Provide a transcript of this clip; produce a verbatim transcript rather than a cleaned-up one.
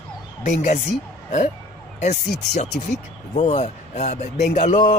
Benghazi, hein, un site scientifique, vont à, à Bangalore.